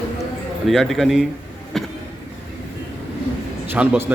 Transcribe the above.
आणि या ठिकाणी छान बसण्या.